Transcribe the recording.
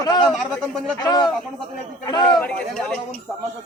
ಮಾರ್ಬೇಕಂತ ಬಂದಿಲ್ಲ ಕಣೋ, ಬಸವಣ್ಣ ಸತ್ಯ ಹೇಳ್ತೀನಿ ಕೇಳು. ಮನೇಲಿ ಯಾವ್ದೋ ಒಂದ್ ಸಮಸ್ಯೆ.